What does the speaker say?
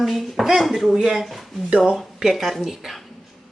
Wędruje do piekarnika.